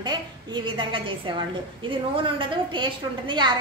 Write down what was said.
అంటే ఈ విధంగా చేసేవాళ్ళు. ఇది నూనె ఉండదు, టేస్ట్ ఉంటుంది.